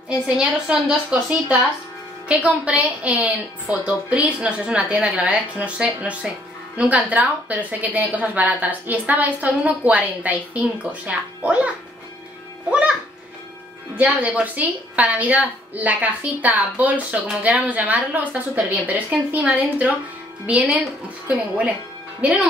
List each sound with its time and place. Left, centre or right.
0.4 s a woman's voice: centre
2.2 s a woman's voice: centre
14.2 s a woman's voice: centre